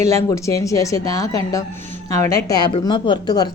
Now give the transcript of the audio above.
എല്ലാം കുടിച്ചതിന് ശേഷം ഇതാ കണ്ടോ, അവിടെ ടേബിളുമ്മ പുറത്ത് കുറച്ച്.